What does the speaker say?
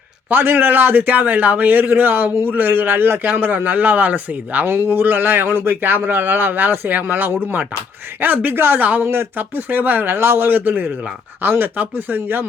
ஃபாரின்லலாம் அது தேவையில்லை. அவன் ஏற்கனவே அவன் ஊரில் இருக்கிற எல்லா கேமரா நல்லா வேலை செய்யுது. அவன் ஊர்லலாம் எவனும் போய் கேமராலலாம் வேலை செய்யாமலாம் விடமாட்டான். ஏன்னா because அவங்க தப்பு செய்வாங்க, எல்லா உலகத்துலையும் இருக்கலாம். அவங்க தப்பு செஞ்சால்.